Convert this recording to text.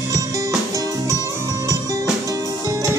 (no speech)